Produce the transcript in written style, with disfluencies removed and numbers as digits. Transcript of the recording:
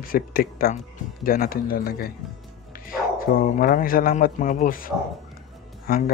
Septic tank. Diyan natin ilalagay. So maraming salamat mga boss. Hanggang